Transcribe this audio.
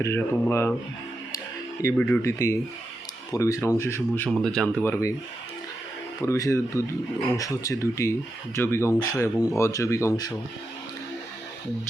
তোমরা এই ভিডিওটিতে পরিবেশের অংশসমূহ সম্বন্ধে জানতে পারবে। পরিবেশের অংশ হচ্ছে দুটি, জৈবিক অংশ এবং অজৈবিক অংশ।